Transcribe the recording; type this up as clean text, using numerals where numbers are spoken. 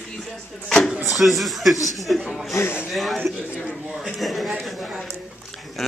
And